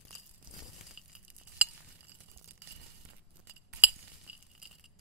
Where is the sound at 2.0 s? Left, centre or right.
Right.